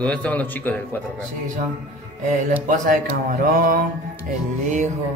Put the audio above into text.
Estos son los chicos del 4K. Sí, son la esposa de Camarón, el hijo.